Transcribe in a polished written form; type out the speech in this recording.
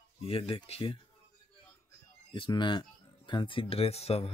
ये देखिए इसमें फैंसी ड्रेस सब।